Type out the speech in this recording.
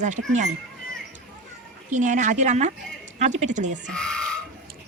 হাঁসটা কিনে আনি, কিনে এনে আজই রান্না, আজই পেটে চলে এসেছে।